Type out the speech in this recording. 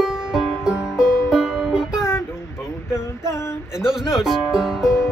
And those notes.